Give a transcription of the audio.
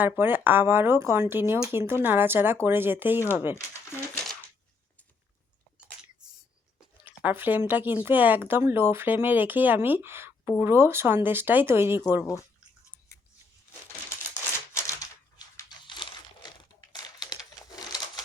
তারপরে আবারও কন্টিনিউ কিন্তু নাড়াচাড়া করে যেতেই হবে। আর ফ্লেমটা কিন্তু একদম লো ফ্লেমে রেখেই আমি পুরো সন্দেশটাই তৈরি করব।